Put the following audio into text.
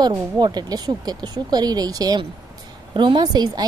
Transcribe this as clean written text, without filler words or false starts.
કરવું, વોટ એટલે શું, કે તું શું કરી રહી છે એમ. Roma says, I.